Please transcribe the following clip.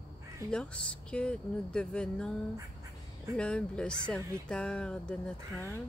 Lorsque nous devenons l'humble serviteur de notre âme,